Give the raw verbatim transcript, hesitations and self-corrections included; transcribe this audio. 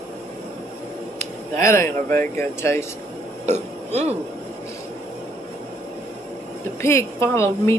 That ain't a very good taste. Mm. The pig followed me.